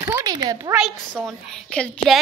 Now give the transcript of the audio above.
Putting the brakes on, because